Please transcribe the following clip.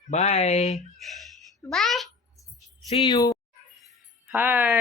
Bye. Bye. See you. Hi.